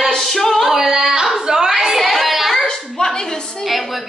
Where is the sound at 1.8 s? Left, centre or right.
Centre.